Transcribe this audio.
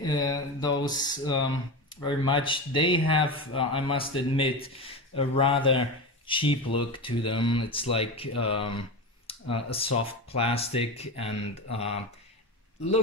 those very much. They have, I must admit, a rather cheap look to them. It's like a soft plastic and